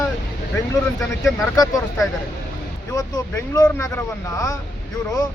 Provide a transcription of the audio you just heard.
ಬೆಂಗಳೂರಿನ ಜನಕ್ಕೆ ನರಕ ತೋರಿಸ್ತಾ ಇದ್ದಾರೆ. ಇವತ್ತು ಬೆಂಗಳೂರು ನಗರವನ್ನು ಇವರು.